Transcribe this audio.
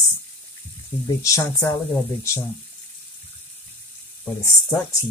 These big chunks out. Look at that big chunk. But it's stuck to